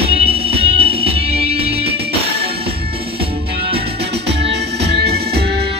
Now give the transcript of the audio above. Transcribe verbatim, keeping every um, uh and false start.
(no speech)